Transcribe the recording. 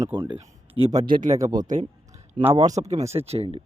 అనుకోండి. ఈ బడ్జెట్ లేకపోతే నా వాట్సాప్కి మెసేజ్ చేయండి.